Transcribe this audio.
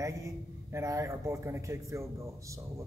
Maggie and I are both going to kick field goals, so look.